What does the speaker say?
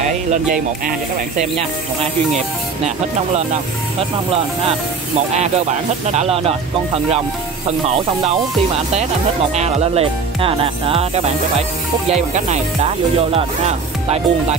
Lên dây 1A cho các bạn xem nha, 1A chuyên nghiệp nè, hít nó không lên đâu, hít nó không lên ha. 1A cơ bản hít nó đã lên rồi. Con thần rồng, thần hổ song đấu, khi mà anh test anh hít 1A là lên liền ha. Nè đó, các bạn sẽ phải hút dây bằng cách này, đá vô vô lên ha, tay buông tay.